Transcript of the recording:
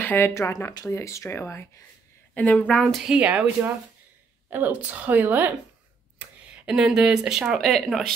Hair dried naturally like straight away. And then round here we do have a little toilet. And then there's a shower, not a